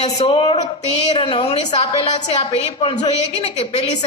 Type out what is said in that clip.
16, 13 અને 19 આપેલા છે. આપણે એ પણ જોઈએ કે ને કે પેલી.